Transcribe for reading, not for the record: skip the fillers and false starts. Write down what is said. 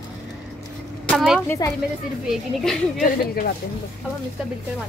हमने इतनी सारी में से सिर्फ एक ही निकाली है। बिल करवाते हैं। अब हम इसका बिल करवाने।